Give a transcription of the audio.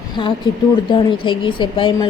આખી ધૂળ ધાણી થઈ ગઈ છે પાયમાલ.